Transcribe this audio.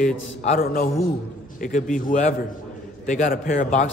It's I don't know who. It could be whoever. They got a pair of boxers.